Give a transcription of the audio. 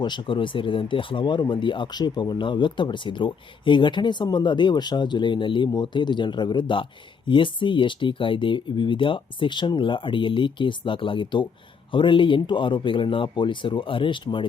ಪೋಷಕರು ಸೇರಿದಂತೆ ಹಲವಾರು ಮಂದಿ ಆಕ್ಷೇಪವನ್ನು ವ್ಯಕ್ತಪಡಿಸಿದರು. ಈ ಘಟನೆ ಸಂಬಂಧ ಅದೇ ವರ್ಷ ಜುಲೈನಲ್ಲಿ 35 ಜನರ ವಿರುದ್ಧ ಎಸ್ಸಿ ಎಸ್ಟಿ ಕಾಯ್ದೆ ವಿವಿಧ ಸೆಕ್ಷನ್ಗಳ ಅಡಿಯಲ್ಲಿ ಕೇಸ್ ದಾಖಲಾಗಿತ್ತು. ಅವರಲ್ಲಿ ಎಂಟು ಆರೋಪಿಗಳನ್ನು ಪೊಲೀಸರು ಅರೆಸ್ಟ್ ಮಾಡಿ.